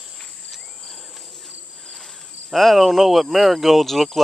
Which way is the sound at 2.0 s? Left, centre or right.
Centre.